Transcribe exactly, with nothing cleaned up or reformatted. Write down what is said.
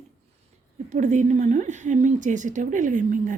ఇప్పుడు దీన్ని మనం హెమ్మింగ్ చేసేటప్పుడు ఇలా హెమ్మింగ్.